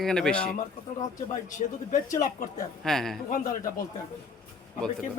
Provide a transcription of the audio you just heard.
এখানে বেশি। আমার কথাটা হচ্ছে ভাই, সে যদি বেচে লাভ করতে পারবে, হ্যাঁ হ্যাঁ দোকানদার এটা বলতে পারবে না। আপনি বলতে পারবে।